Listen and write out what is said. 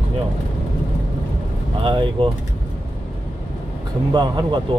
군요. 아이고, 금방 하루가 또.